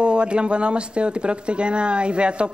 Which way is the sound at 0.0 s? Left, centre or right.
Right.